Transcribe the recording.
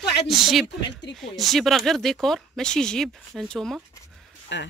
الجيب راه غير ديكور ماشي جيب. هانتوما.